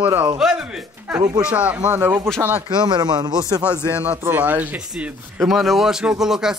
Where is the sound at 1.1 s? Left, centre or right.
Centre.